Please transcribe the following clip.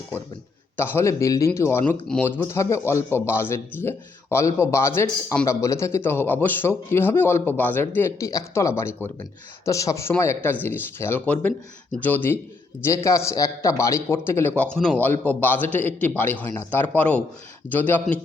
করবেন, তাহলে বিল্ডিংটি অনেক মজবুত হবে অল্প বাজেট দিয়ে। অল্প বাজেট আমরা বলে থাকি, তো অবশ্য কীভাবে অল্প বাজেট দিয়ে একটি একতলা বাড়ি করবেন? তো সবসময় একটা জিনিস খেয়াল করবেন, যদি যে কাজ একটা বাড়ি করতে গেলে কখনও অল্প বাজেটে একটি বাড়ি হয় না। তারপরেও যদি আপনি